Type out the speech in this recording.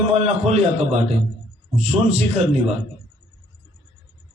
મોલના ખોલ્યા કબાટે, સુન શિખરની વાત.